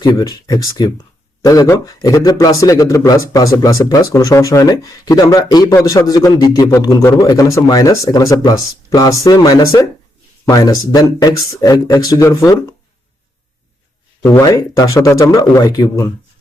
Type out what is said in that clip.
কিউবের x cube. তাই দেখো, এক্ষেত্রে প্লাস ছিল, এক্ষেত্রে প্লাস, প্লাসে প্লাসে প্লাস, কোনো সমস্যা হয় নাই। কিন্তু আমরা এই পদের সাথে যখন দ্বিতীয় পদ গুণ করবো, এখানে আছে মাইনাস, এখানে আছে প্লাস, প্লাসে মাইনাসে minus, then x x to the four y, তার সাথে আছে আমরা ওয়াই কিউব গুণ।